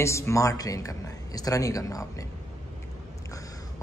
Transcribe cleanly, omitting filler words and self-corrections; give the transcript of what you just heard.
Smart train करना है, इस तरह नहीं करना आपने।